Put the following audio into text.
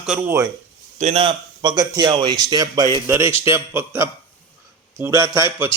કરવું હોય તો એના પગથિયા હોય, સ્ટેપ બાય દરેક સ્ટેપ પગથિયા પૂરા થાય પછી.